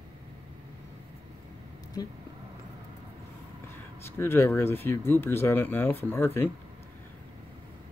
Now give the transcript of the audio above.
Screwdriver has a few goopers on it now from arcing.